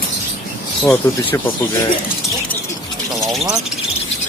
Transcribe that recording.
О, тут еще попугай. Это волна.